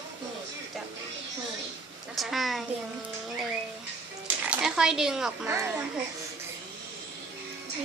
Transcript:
นี่จับนี่นะคะ ใช่อย่างนี้เลย ค่อยๆดึงออกมา หก